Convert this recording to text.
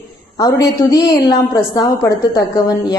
அவருடைய துதியை எல்லாம் பிரஸ்தாபப்படுத்தத்தக்கவன்.